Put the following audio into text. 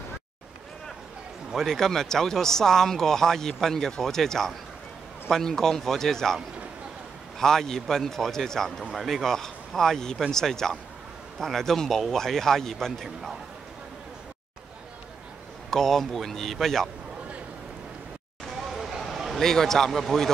我哋今日走咗三個哈爾濱嘅火車站，濱江火車站、哈爾濱火車站同埋呢個哈爾濱西站，但係都冇喺哈爾濱停留，過門而不入。呢個站嘅配套。